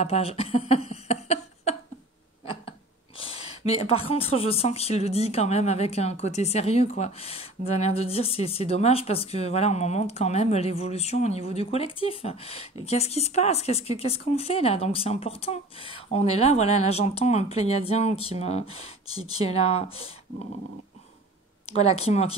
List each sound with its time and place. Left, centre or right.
0.0 s a sound: left
3.2 s speech: left
21.6 s speech: left